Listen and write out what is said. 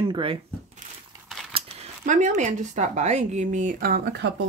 And gray. My mailman just stopped by and gave me a couple